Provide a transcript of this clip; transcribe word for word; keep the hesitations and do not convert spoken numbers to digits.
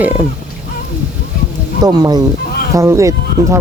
ต้มให้ทางเอื้อยทาง